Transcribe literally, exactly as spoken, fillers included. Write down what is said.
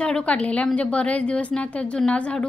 झाडू काढलेला आहे, म्हणजे बरेच दिवस ना तर जुना झाडू.